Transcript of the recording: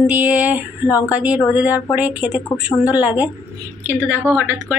দিয়ে লঙ্কা দিয়ে রোদে দেওয়ার পরে খেতে খুব সুন্দর লাগে। কিন্তু দেখো হঠাৎ করে।